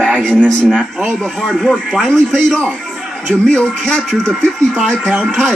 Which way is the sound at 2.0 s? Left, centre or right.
Centre.